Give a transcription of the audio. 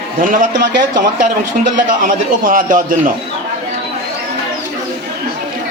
ধন্যবাদ তোমাকে চমৎকার এবং সুন্দর লেখা আমাদের উপহার দেওয়ার জন্য।